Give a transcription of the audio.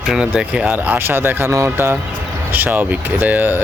দেখে। আর আশা দেখানোটা স্বাভাবিক, এটা।